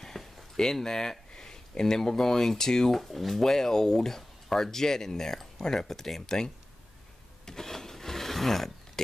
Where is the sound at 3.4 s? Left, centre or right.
Centre.